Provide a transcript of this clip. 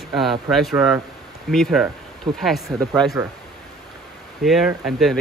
Pressure meter to test the pressure here, and then we